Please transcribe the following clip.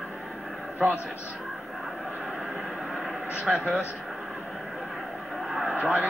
Francis. Smethurst. Driving.